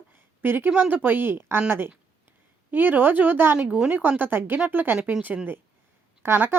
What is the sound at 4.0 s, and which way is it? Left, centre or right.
Speech, right.